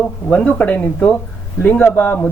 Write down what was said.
ಒಂದು ಕಡೆ ನಿಂತು ಲಿಂಗಬಾ.